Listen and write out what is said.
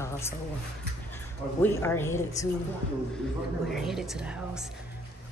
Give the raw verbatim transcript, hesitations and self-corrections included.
So we are headed to we are headed to the house.